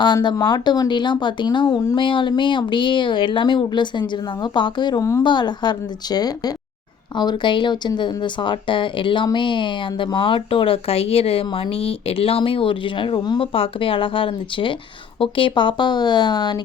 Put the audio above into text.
அந்த மாட்டு வண்டிலாம் பார்த்திங்கன்னா உண்மையாலுமே அப்படியே எல்லாமே வுட்டில் செஞ்சுருந்தாங்க. பார்க்கவே ரொம்ப அழகாக இருந்துச்சு. அவர் கையில் வச்சிருந்த அந்த சாட்டை எல்லாமே, அந்த மாட்டோட கயிறு, மணி எல்லாமே ஒரிஜினல். ரொம்ப பார்க்கவே அழகாக இருந்துச்சு. ஓகே, பாப்பா.